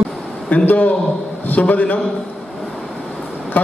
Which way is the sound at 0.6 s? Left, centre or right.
Left.